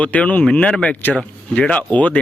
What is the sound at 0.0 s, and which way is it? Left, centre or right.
Speech, left.